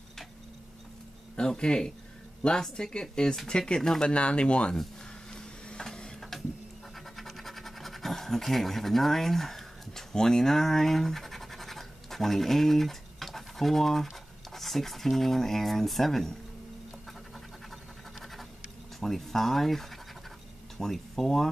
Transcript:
Okay, last ticket is ticket number 91. Okay, we have a 9, 29, 28, 4, 16, and 7. 25, 24.